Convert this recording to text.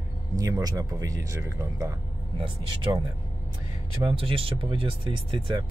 Nie można powiedzieć, że wygląda na zniszczone. Czy mam coś jeszcze powiedzieć o stylistyce?